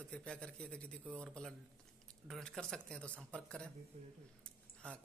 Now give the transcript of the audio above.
कृपया करके अगर यदि कोई और ब्लड डोनेट कर सकते हैं तो संपर्क करें। हाँ।